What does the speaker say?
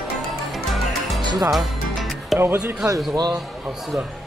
食堂，来，我们去看有什么好吃的。